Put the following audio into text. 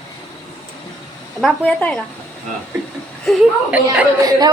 बापू येत आहे का?